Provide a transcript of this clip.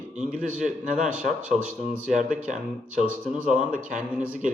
İngilizce neden şart? Çalıştığınız yerde, çalıştığınız alanda kendinizi